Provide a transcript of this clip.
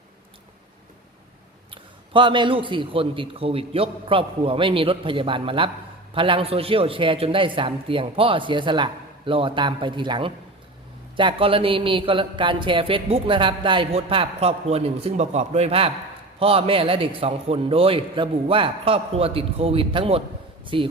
พ่อแม่ลูก 4 คนติดโควิดยกครอบครัวไม่มีรถพยาบาลมารับ พลังโซเชียลแชร์จนได้ 3 เตียง พ่อเสียสละรอตามไปทีหลัง จากกรณีมีการแชร์ Facebook นะครับ ได้โพสต์ภาพครอบครัวหนึ่ง ซึ่งประกอบด้วยภาพ พ่อแม่และเด็ก 2 คนโดยระบุว่าครอบครัวติดโควิดทั้งหมด 4